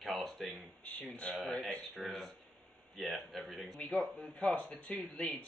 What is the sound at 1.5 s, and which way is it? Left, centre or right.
Speech, centre.